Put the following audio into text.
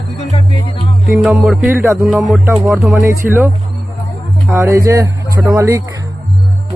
3 নম্বর field, আর 2 নম্বরটাও বর্ধমানেই ছিল। আর এই যে ছোট মালিক।